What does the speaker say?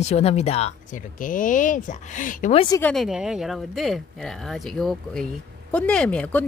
시원합니다. 자, 이렇게. 자, 이번 시간에는 여러분들, 이 꽃내음이에요.